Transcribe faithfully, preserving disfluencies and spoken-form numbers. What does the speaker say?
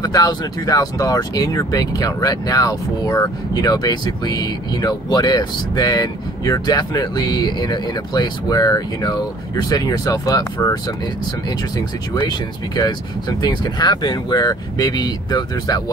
A thousand to two thousand dollars in your bank account right now for, you know, basically, you know, what ifs, then you're definitely in a, in a place where, you know, you're setting yourself up for some, some interesting situations, because some things can happen where maybe th- there's that